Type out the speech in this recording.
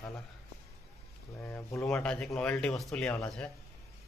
આના ને ભૂલું માટે આજે એક નોવેલ્ટી વસ્તુ લઈ આવેલા છે.